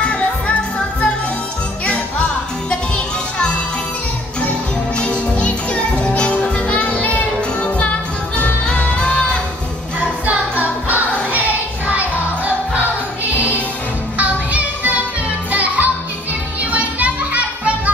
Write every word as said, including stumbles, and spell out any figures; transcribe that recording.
You're the boss, the king shop. Have some of column A, try all of column B. I'm in the mood to help you do. You ain't never had a friend.